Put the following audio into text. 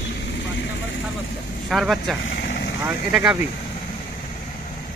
ষাঁড় বাচ্চা। আর এটা গাভী।